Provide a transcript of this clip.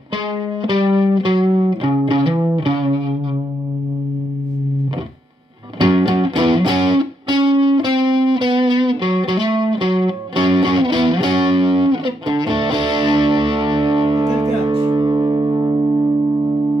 Este es el crunch.